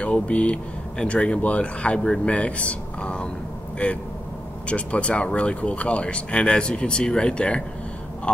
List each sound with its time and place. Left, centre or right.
0.0 s speech: left